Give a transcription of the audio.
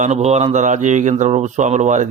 అనుభవానంద రాజయోగేంద్ర ప్రభుస్వాముల వారి.